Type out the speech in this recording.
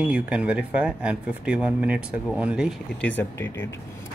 You can verify, and 51 minutes ago only it is updated.